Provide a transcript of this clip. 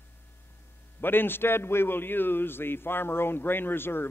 But instead we will use the farmer-owned grain reserve.